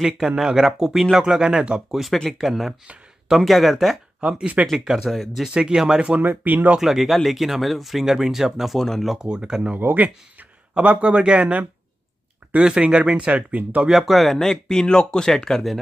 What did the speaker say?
Click करना है। अगर आपको पिन लॉक लगाना है तो आपको इस पर क्लिक करना है। तो हम क्या करते हैं, हम इस पर क्लिक कर सकते हैं, जिससे कि हमारे फ़ोन में पिन लॉक लगेगा, लेकिन हमें फिंगरप्रिंट से अपना फ़ोन अनलॉक करना होगा। ओके, अब आपको एक बार क्या करना है, to use fingerprint set pin. तो अभी आपको क्या करना है, एक पिन लॉक को सेट कर देना।